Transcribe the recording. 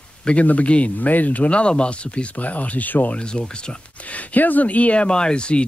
Begin the Beguine, made into another masterpiece by Artie Shaw and his orchestra. Here's an EMI CD.